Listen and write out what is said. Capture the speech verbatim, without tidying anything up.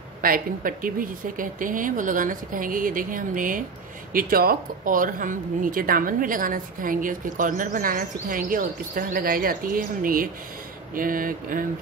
Piping पट्टी भी जिसे कहते हैं, वो लगाना सिखाएंगे। ये देखें, हमने ये चौक और हम नीचे दामन में लगाना सिखाएंगे, उसके कॉर्नर बनाना सिखाएंगे और किस तरह लगाई जाती है। हमने ये।